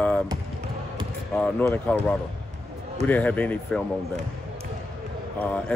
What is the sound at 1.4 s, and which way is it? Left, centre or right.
Speech, centre.